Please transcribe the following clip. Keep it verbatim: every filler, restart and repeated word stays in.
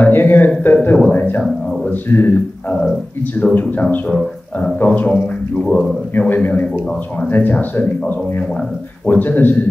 因为因为对对我来讲啊，我是呃一直都主张说，呃，高中如果因为我也没有念过高中啊，但假设你高中念完了，我真的是。